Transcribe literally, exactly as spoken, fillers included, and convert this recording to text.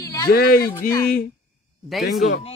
J D. Tengo.